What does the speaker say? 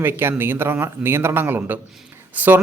വയ്ക്കാൻ നിയന്ത്രണങ്ങളുണ്ട്. സ്വർണ്ണ.